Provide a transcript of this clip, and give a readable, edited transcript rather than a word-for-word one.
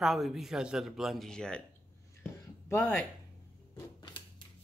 Probably because of the BlenderJet. But